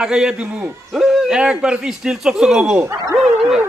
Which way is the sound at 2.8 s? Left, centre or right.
Right.